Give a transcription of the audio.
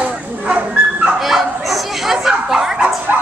And she hasn't barked.